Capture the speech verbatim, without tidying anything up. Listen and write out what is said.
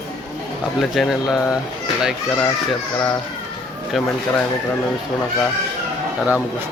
आपल्या चॅनलला लाईक करा, शेअर करा, कमेंट करा मित्रांनो, विसरू नका. रामकृष्ण.